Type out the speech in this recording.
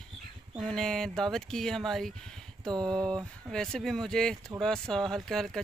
उन्होंने दावत की है हमारी। तो वैसे भी मुझे थोड़ा सा हल्का हल्का।